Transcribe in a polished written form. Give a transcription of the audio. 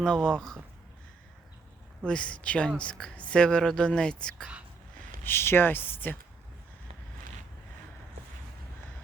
Волноваха, Лисичанськ, Северодонецьк, Щастя.